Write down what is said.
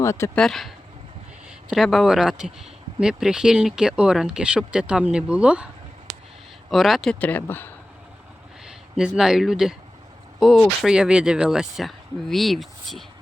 А тепер треба орати. Ми прихильники оранки. Щоб те там не було, орати треба. Не знаю, люди. О, що я видивилася. Вівці.